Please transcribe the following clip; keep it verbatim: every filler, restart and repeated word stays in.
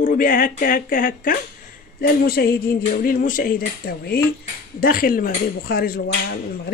بها هكا هكا هكا للمشاهدين ديالي، المشاهدات تاوعي داخل المغرب وخارج المغرب.